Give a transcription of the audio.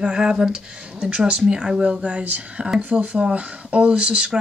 I haven't, then trust me, I will, guys. I'm thankful for all the subscribers.